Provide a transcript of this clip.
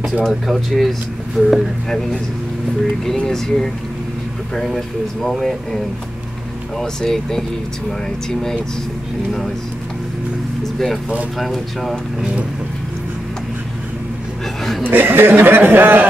To all the coaches for having us, for getting us here, preparing us for this moment, and I want to say thank you to my teammates. You know, it's been fun playing with y'all. And